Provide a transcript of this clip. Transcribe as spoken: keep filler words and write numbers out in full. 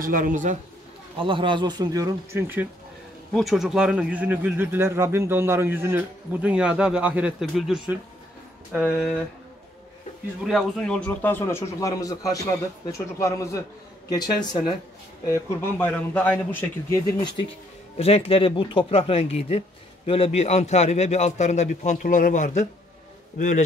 Hacılarımıza Allah razı olsun diyorum. Çünkü bu çocuklarının yüzünü güldürdüler. Rabbim de onların yüzünü bu dünyada ve ahirette güldürsün. Ee, biz buraya uzun yolculuktan sonra çocuklarımızı karşıladık ve çocuklarımızı geçen sene e, Kurban Bayramı'nda aynı bu şekilde giydirmiştik. Renkleri bu toprak rengiydi. Böyle bir antari ve bir altlarında bir pantolonu vardı. Böyle.